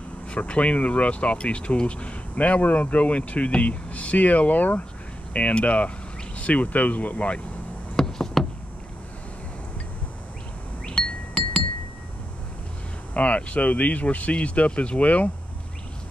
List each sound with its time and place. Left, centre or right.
0.3 s speech: left
5.3 s speech: left
7.9 s a sound: centre
13.1 s speech: left